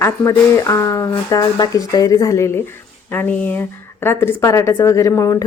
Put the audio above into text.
आतमध्ये आता बाकीची तयारी झालेली आणि रात्रीच पराठ्याचं वगैरे मळून.